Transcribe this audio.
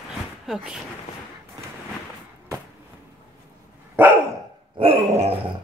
Okay.